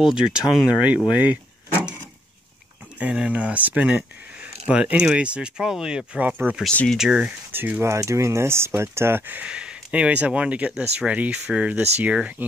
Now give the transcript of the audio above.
Hold your tongue the right way and then spin it. But anyways, there's probably a proper procedure to doing this, but anyways, I wanted to get this ready for this year.